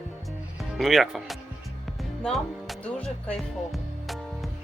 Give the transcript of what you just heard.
Ну як вам? Нам дуже кайфово.